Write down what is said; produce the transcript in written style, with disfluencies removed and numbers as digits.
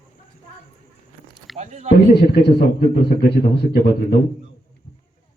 पहिल्या षटकाच्या समाप्तीनंतर संघाची धावसंख्या मात्र 9.